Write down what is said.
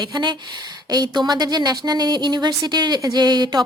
এখানে এই তোমাদের যে ন্যাশনাল ইউনিভার্সিটির যে টপ